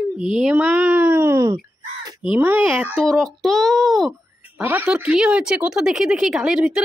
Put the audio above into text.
এ মা, এ মা, এত রক্ত! বাবা, তোর কি হয়েছে? কোথা দেখি দেখি, গালের ভিতরে।